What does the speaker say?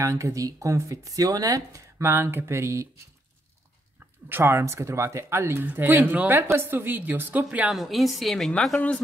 Anche di confezione, ma anche per i charms che trovate all'interno. Quindi per questo video scopriamo insieme i Macaroons.